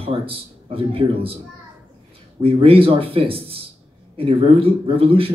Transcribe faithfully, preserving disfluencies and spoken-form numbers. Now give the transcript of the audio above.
Hearts of imperialism. We raise our fists in a revolutionary.